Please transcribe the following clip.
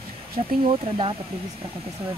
Já tem outra data prevista para acontecer o